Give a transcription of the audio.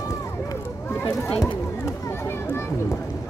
Hindi pa rin timing.